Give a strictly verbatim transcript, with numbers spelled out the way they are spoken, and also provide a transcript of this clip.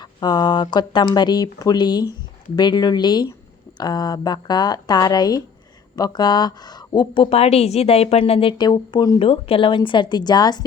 ಕೊತ್ತಂಬರಿ, ಪುಳಿ, ಬೆಳ್ಳುಳ್ಳಿ, ಬೊಕ ತಾರಾಯಿ, ಬೊಕ ಉಪ್ಪು ಪಾಡೀಜಿ ದಾಯೆ ಪಂಡ ನೆಟ್ಟೆ ಉಪ್ಪು ಉಂಡು. ಕೆಲವೊಂಜಿ ಸರ್ತಿ ಜಾಸ್ತಿ.